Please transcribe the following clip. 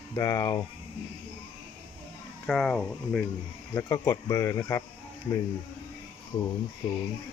ดาว 91 แล้วก็กดเบอร์นะครับ 100